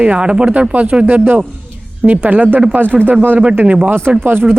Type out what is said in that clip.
నీ ఆడపడితో పాజిటివిటీ తెద్దాం, నీ పిల్లలతో పాజిటివిటీతో మొదలుపెట్టి, నీ బాస్ తోటి పాజిటివిటీ.